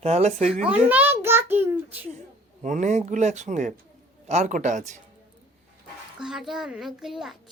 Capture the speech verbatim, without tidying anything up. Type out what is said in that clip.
তাহলে সেই দিন যে অনেক গা কিনছি। অনেকগুলো একসঙ্গে, আর কটা আছে? ঘরে অনেকগুলো আছে।